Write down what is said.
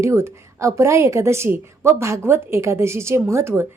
व्हिडिओत अपरा एकादशी व भागवत एकादशीचे महत्त्व.